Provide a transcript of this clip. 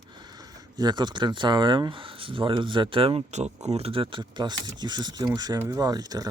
Jak odkręcałem z 2JZ, to kurde, te plastiki wszystkie musiałem wywalić teraz.